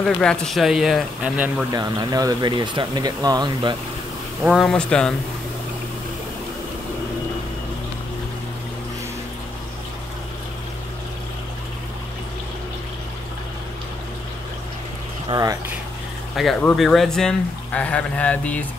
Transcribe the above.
Another vat to show you, and then we're done. I know the video is starting to get long, but we're almost done. Alright, I got Ruby Reds in. I haven't had these